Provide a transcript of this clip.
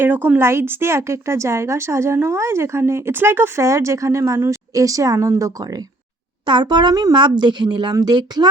এরকম লাইটস দিয়ে এক একটা জায়গা সাজানো হয়, যেখানে it's like a fair, যেখানে মানুষ এসে আনন্দ করে। তারপর আমি ম্যাপ দেখে নিলাম, দেখলাম।